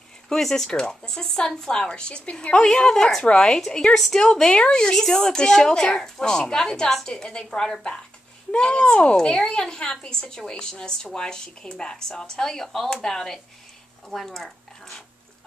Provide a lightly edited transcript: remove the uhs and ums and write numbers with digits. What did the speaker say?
Who is this girl? This is Sunflower. She's been here before. Oh, yeah, that's right. You're still there? You're She's still at the shelter? There. Well, she got adopted and they brought her back. No. And it's a very unhappy situation as to why she came back. So I'll tell you all about it when we're